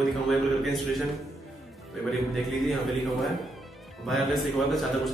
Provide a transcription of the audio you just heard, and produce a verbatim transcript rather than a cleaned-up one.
दिखाऊंगा एक बार करके इंस्टॉलेशन, तो एक बार देख लीजिए, यहाँ पे लिखा हुआ है वायरलेस लिखा हुआ है, ज़्यादा कुछ।